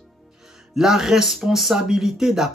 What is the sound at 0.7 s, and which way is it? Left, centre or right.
Speech, centre.